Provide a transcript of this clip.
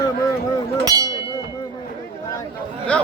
มือ